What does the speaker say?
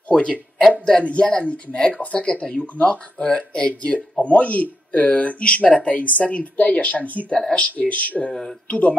Hogy ebben jelenik meg a fekete lyuknak egy a mai ismereteink szerint teljesen hiteles és tudományos.